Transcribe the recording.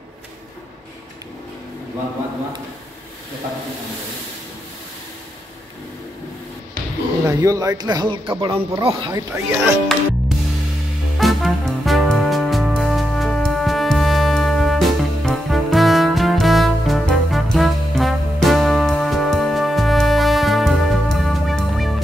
ल यो लाइटलाई हल्का बढाउनु पर्यो हाइट। आइया।